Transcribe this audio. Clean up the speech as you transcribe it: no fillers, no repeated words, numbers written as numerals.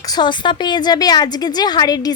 সস্তা পেয়ে যাবে। আজকে যে হারে।